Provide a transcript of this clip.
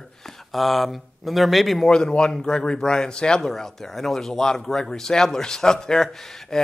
And there may be more than one Gregory Brian Sadler out there. I know there's a lot of Gregory Sadlers out there.